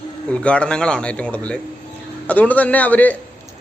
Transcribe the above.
ഉദ്ഘാടനങ്ങളാണ് ഏറ്റവും കൂടുതൽ. അതുകൊണ്ട് തന്നെ അവർ